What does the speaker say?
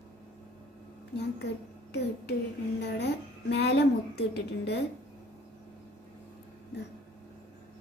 ഞാൻ കെട്ട് ഇട്ടിട്ടുണ്ട്. അവിടെ മേലെ മുത്ത് ഇട്ടിട്ടുണ്ട്.